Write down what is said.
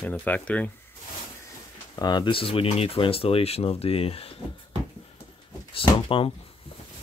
in the factory. This is what you need for installation of the sump pump.